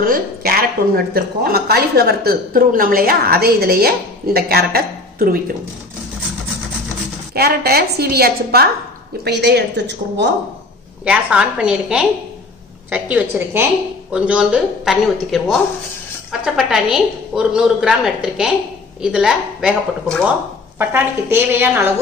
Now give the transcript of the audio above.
ஒரு கேரட் ஒன்று எடுத்திருக்கோம். நம்ம காலிஃப்ளவர் துருவினோம் இல்லையா, அதே இதுலேயே இந்த கேரட்டை துருவிக்கிறோம். கேரட்டை சீவியாச்சுப்பா. இப்போ இதை எடுத்து வச்சுக்கிடுவோம். கேஸ் ஆன் பண்ணியிருக்கேன், சட்டி வச்சுருக்கேன். கொஞ்சோண்டு தண்ணி ஊற்றிக்கிடுவோம். பச்சை பட்டாணி ஒரு 100 கிராம் எடுத்திருக்கேன். இதில் வேக போட்டுக்கிடுவோம். பட்டாணிக்கு தேவையான அளவு.